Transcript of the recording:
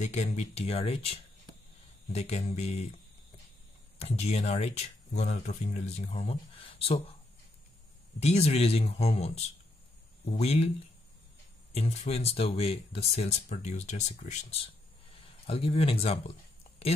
They can be TRH, they can be GnRH, gonadotrophin releasing hormone. So these releasing hormones will influence the way the cells produce their secretions. I'll give you an example. A